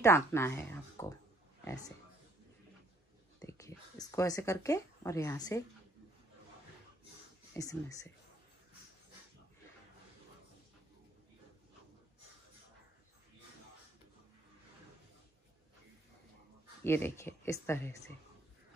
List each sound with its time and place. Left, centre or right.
0.0 s speech: centre
3.3 s speech: centre
7.5 s speech: centre
16.8 s speech: centre